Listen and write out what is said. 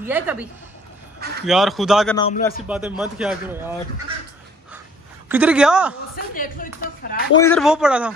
ये कभी यार खुदा का नाम लो, ऐसी बातें मत किया करो यार। किधर गया? देख लो, इतना खराब। वो इधर वो पड़ा था।